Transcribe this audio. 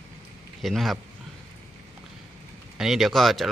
เห็นไหมครับ อันนี้เดี๋ยวก็จะ